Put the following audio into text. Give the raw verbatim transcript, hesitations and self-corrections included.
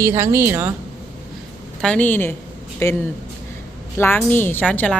ทางนี้เนาะ ทางนี้นี่เป็น รางนี่ชานชาลา